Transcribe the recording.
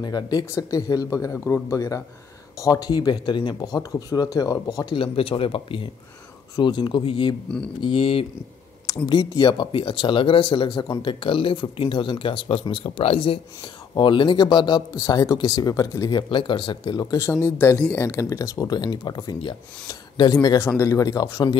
का देख सकते हैं हेल्थ वगैरह, ग्रोथ वगैरह बहुत ही बेहतरीन है, बहुत खूबसूरत है और बहुत ही लंबे चौड़े पपी हैं। सो जिनको भी ये ब्रीड या पपी अच्छा लग रहा है, सेलर से कांटेक्ट कर ले। 15,000 के आसपास में इसका प्राइस है और लेने के बाद आप चाहे तो किसी पेपर के लिए भी अप्लाई कर सकते हैं। Location is Delhi and can be transport to any part of India. Delhi में cash on delivery का ऑप्शन भी।